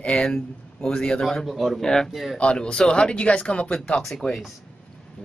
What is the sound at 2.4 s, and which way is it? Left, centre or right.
Speech, left.